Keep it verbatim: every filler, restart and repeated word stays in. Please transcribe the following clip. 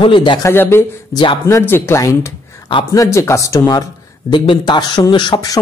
তাহলে দেখা যাবে যে আপনার যে ক্লায়েন্ট, আপনার যে কাস্টমার, দেখবেন তার সঙ্গে সবসময়।